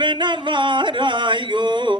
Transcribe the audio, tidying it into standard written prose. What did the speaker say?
வாராயோ.